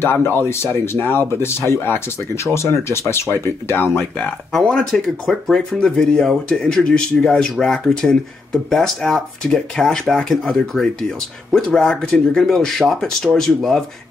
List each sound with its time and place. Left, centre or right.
0.0 s speech: left
4.5 s speech: centre